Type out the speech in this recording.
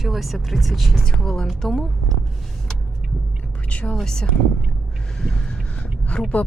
Закінчилося 36 хвилин тому. Почалася група.